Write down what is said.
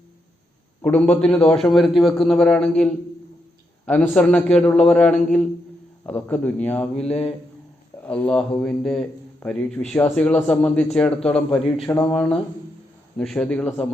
കുടുംബത്തിന് ദോഷം വരുത്തി വെക്കുന്നവരാണെങ്കിൽ, അനുസരണക്കേടുള്ളവരാണെങ്കിൽ, അതൊക്കെ ദുനിയാവിലെ അള്ളാഹുവിന്റെ വിശ്വാസികളെ സംബന്ധിച്ചിടത്തോളം പരീക്ഷണമാണ്, നിഷേധികളെ.